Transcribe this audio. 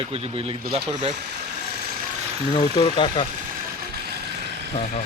बायकोची बैल एकदा दाखव रे बॅग. मी उतर काका. हां.